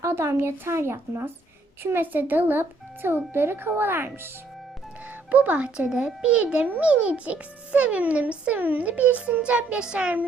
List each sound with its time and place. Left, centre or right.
0.0 s a woman's voice: right
2.1 s a child's voice: right
5.3 s a child's voice: right